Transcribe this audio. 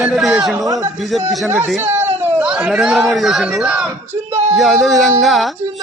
రెడ్డి చేసిండు, బీజేపీ కిషన్ రెడ్డి, నరేంద్ర మోడీ చేసిండు. ఇక అదేవిధంగా.